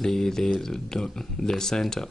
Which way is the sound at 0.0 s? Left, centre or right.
Centre.